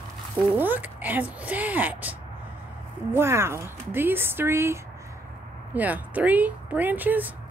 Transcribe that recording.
Look at that. Wow. These three, yeah, three branches.